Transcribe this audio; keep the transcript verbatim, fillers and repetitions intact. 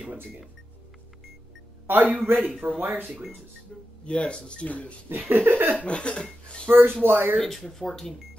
Sequence again. Are you ready for wire sequences? Yes, let's do this. First wire. Page fourteen.